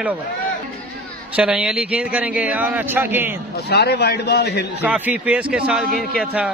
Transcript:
चलें, अली गेंद करेंगे और अच्छा गेंद, सारे वाइड बॉल खेल, काफी पेस के साथ गेंद किया था।